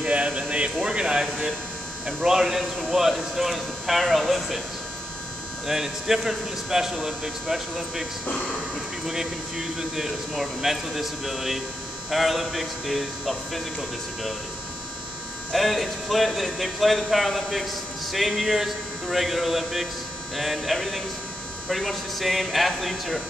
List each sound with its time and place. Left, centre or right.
0.0 s a sound: right
0.7 s speech: centre
2.2 s speech: centre
5.7 s speech: centre
15.5 s speech: centre